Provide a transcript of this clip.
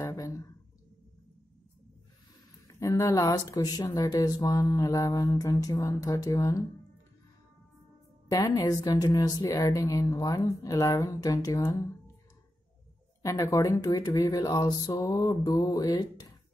7. In the last question, that is 1, 11, 21, 31, 10 is continuously adding in 1, 11, 21, and according to it we will also do it.